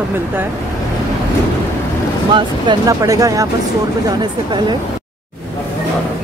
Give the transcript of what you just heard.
मिलता है। मास्क पहनना पड़ेगा यहाँ पर स्टोर पे जाने से पहले।